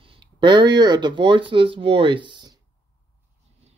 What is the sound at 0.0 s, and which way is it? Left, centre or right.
Speech, centre.